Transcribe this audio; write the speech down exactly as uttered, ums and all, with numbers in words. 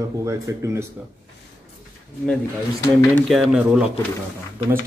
होगा इफेक्टिवनेस का? मैं दिखा, इसमें मेन क्या है, मैं रोल आपको दिखाता हूँ। डोमेस्टिक।